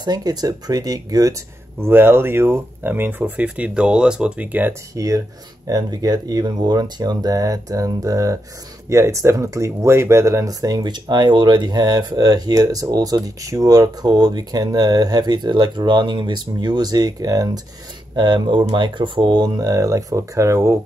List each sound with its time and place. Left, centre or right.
0.0 s speech: right
1.8 s speech: right
4.9 s speech: right
5.7 s speech: right
18.1 s speech: right
19.7 s speech: right